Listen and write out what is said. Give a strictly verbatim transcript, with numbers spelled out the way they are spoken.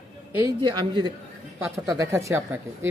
এই যে আমি যে পাথরটা দেখাচ্ছি আপনাকে, এই।